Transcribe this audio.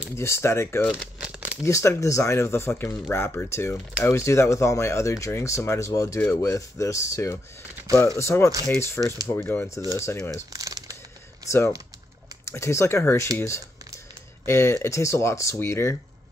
The aesthetic design of the fucking wrapper too. I always do that with all my other drinks, so might as well do it with this too. But let's talk about taste first before we go into this anyways. So, it tastes like a Hershey's. It tastes a lot sweeter.